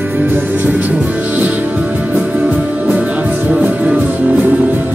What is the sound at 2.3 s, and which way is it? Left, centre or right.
Music, right.